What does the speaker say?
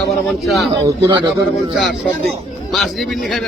12 50, 50 সব দিক মাছ নিবিন খাইবেন।